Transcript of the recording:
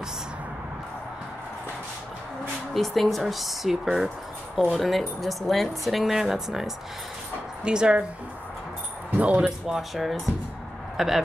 These things are super old and they just lint sitting there. That's nice. These are the oldest washers I've ever.